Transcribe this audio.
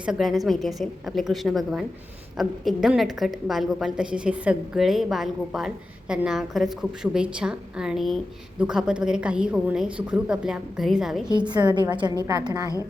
सगळ्यांनाच माहिती असेल आपले कृष्ण भगवान एकदम नटखट बालगोपाल, तसेच हे सगळे बालगोपाल त्यांना खरंच खूप शुभेच्छा आणि दुखापत वगैरे काही होऊ नये, सुखरूप आपल्या घरी जावे हीच देवाचरणी प्रार्थना आहे.